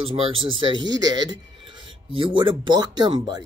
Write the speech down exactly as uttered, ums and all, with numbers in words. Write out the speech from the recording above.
Marks instead he did, you would have booked him, buddy.